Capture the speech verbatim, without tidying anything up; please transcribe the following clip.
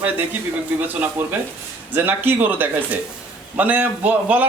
ভাই দেখি বিবেক বিবেচনা করবে যে না কি গরু দেখাইছে, মানে বলার।